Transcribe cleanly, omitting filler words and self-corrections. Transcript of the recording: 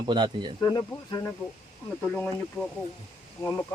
Po natin dyan. Sana po, matulungan niyo po ako. Mga.